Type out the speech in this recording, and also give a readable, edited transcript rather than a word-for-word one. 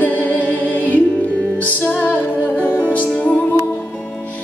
There you search no more.